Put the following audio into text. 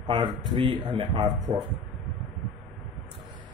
R3 અને R4.